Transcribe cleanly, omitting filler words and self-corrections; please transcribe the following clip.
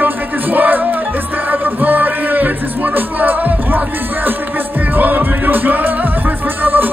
Niggas what? It's the after party and bitches wanna fuck. Rock these ass niggas get all up in your gut. French vanilla.